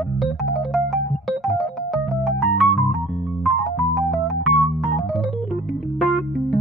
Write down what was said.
(no speech)